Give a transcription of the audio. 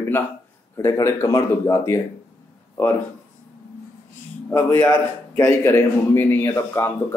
ना खड़े खड़े कमर दुख जाती है। और अब यार क्या ही करें, मम्मी नहीं है तब काम तो।